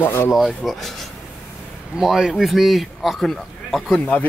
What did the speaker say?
Not gonna lie, but with me, I couldn't have it.